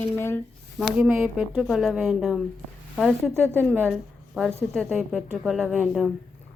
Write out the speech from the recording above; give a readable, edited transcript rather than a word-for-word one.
மேல் மகிமையை பெற்றுக்கொள்ள வேண்டும். பரிசுத்தத்தின் மேல் பரிசுத்தத்தை பெற்றுக்கொள்ள வேண்டும்.